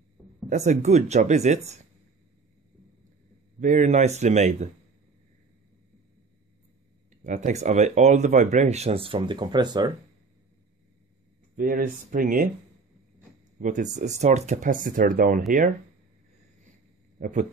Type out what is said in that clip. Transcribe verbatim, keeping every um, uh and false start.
That's a good job, is it? Very nicely made. That takes away all the vibrations from the compressor. Very springy. Got its start capacitor down here. I put